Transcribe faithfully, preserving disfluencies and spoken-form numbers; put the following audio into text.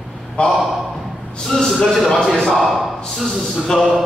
好，湿式蚀刻接着我要介绍湿式蚀刻。